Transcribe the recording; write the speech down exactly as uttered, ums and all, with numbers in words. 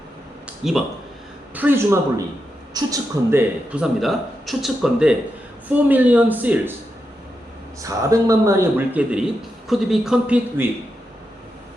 이 번 presumably 추측컨대, 부사입니다. 추측컨대 four million seals 사백만 마리의 물개들이 could be compete with.